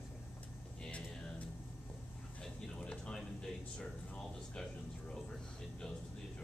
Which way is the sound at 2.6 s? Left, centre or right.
Centre.